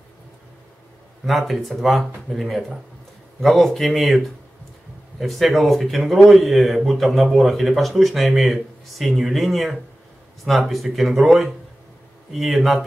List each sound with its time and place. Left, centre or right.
1.2 s speech: centre
5.2 s speech: centre